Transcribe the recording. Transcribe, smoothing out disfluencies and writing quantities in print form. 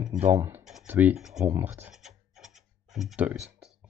Dan 200.000.